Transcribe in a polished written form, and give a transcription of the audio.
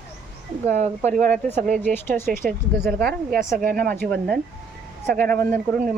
परिवारातील सगळे ज्येष्ठ श्रेष्ठ गझलकार या सगळ्यांना माझे वंदन. सगळ्यांना वंदन करून मी.